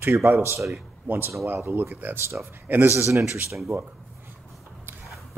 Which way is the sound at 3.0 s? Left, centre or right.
Right.